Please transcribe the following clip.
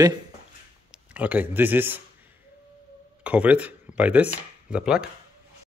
Okay, this is covered by this, the plug.